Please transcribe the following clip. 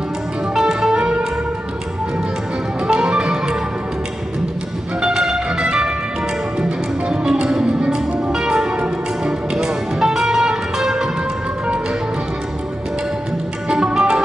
(no speech)